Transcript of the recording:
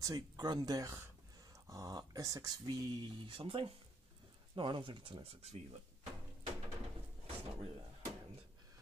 It's a Grundig SXV something? No, I don't think it's an SXV, but it's not really that high-end.